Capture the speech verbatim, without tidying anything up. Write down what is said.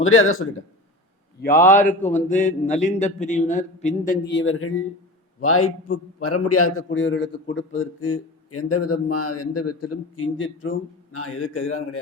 முதலே அதான் சொல்லிட்டேன். யாருக்கும் வந்து நலிந்த பிரிவினர், பின்தங்கியவர்கள், வாய்ப்பு வர முடியாத இருக்கக்கூடியவர்களுக்கு கொடுப்பதற்கு எந்த விதமாக எந்த விதத்திலும் கிஞ்சிற்றும் நான் எதுக்கு எதிராக கிடையாது.